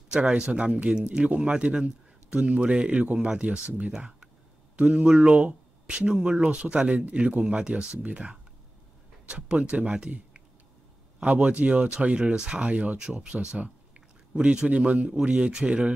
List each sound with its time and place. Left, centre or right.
0.5 s speech: right
3.9 s speech: centre
5.3 s speech: right
11.1 s speech: right
12.9 s speech: right